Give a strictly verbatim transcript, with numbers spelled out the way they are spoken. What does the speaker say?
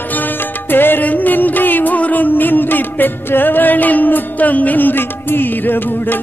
பேரும் இன்றி ஊரும் இன்றி பெற்றவளின் முத்தம் இன்றி ஈரவுடல்.